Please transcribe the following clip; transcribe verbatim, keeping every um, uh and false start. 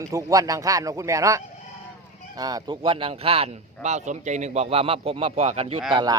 ทุกวันอังคารเนาะคุณแม่เนาะ อ่าทุกวันอังคารบ้าวสมใจหนึ่งบอกว่ามาพบมาพอกันอยู่ตลาด